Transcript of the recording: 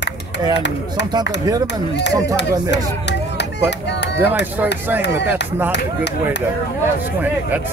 And sometimes I've hit them and sometimes I miss. But then I start saying that that's not a good way to swing.